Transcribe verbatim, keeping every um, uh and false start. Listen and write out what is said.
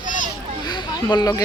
বললো।